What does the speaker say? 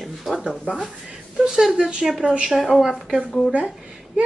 Podoba, to serdecznie proszę o łapkę w górę.